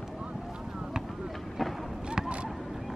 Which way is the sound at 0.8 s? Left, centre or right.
Centre.